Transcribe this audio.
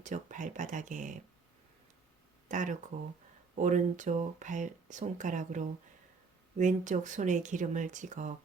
왼쪽 발바닥에 따르고 오른쪽 발 손가락으로 왼쪽 손에 기름을 찍어.